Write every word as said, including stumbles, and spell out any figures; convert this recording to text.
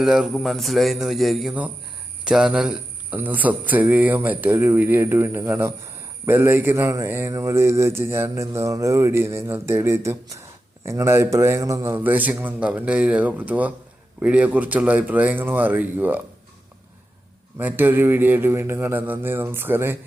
എല്ലാവർക്കും മനസ്സിലായി എന്ന് വിചാരിക്കുന്നു. ചാനൽ ഒന്ന് സബ്സ്ക്രൈബ് ചെയ്യുക. മറ്റൊരു വീഡിയോ ആയിട്ട് വീണ്ടും കാണാം. Bell icon enable ചെയ്ത് വെച്ച് ഞാൻ ഇന്നുകൊണ്ട് വീഡിയോ നിങ്ങൾ തേടിയെത്തും. നിങ്ങളുടെ അഭിപ്രായങ്ങളും നിർദ്ദേശങ്ങളും കമൻറ്റായി രേഖപ്പെടുത്തുക. വീഡിയോയെക്കുറിച്ചുള്ള അഭിപ്രായങ്ങളും അറിയിക്കുക. മറ്റൊരു വീഡിയോ ആയിട്ട് വീണ്ടും കാണാം. നന്ദി, നമസ്കാരം.